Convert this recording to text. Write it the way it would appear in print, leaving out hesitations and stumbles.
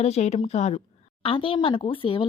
చేయటం కాదు. అదే మనకు సేవలు.